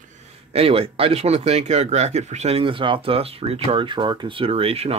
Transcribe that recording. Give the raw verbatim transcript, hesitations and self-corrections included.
Anyway, I just want to thank uh, Graket for sending this out to us free of charge for our consideration.